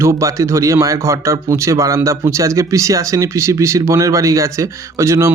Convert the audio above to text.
ধূপবাতি ধরিয়ে মায়ের ঘরটার পুঁছে, বারান্দা পুঁছে। আজকে পিসি আসেনি, পিসি পিসির বোনের বাড়ি গেছে, ওই জন্য।